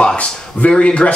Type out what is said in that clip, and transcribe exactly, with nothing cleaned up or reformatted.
Box. Very aggressive.